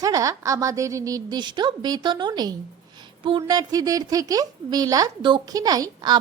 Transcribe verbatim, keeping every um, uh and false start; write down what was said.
ছাড়া আমাদের নির্দিষ্ট বেতনও নেই। পুণ্যার্থীদের থেকে মেলা দক্ষিণাই।